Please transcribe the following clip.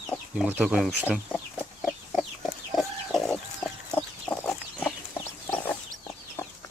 Yumurta koymuştum.